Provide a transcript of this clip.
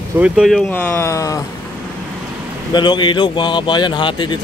So ito yung dalawang ilog mga kabayan, hati dito.